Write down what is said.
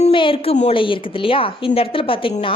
தென்மேற்கு மூலை இருக்குது இல்லையா, இந்த இடத்துல பார்த்தீங்கன்னா.